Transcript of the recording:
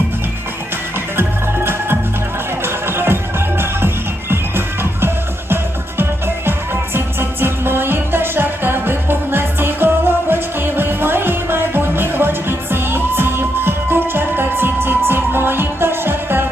Ціп-ціп-ціп, мої пташатка, ви пухнасті колобочки, ви мої майбутні квочки. Ціп-ціп, курчатка, ціп-ціп-ціп, мої пташатка.